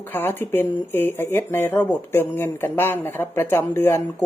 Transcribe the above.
กค้าที่เป็น AIS ในระบบเติมเงินกันบ้างนะครับ ประจำเดือนกุ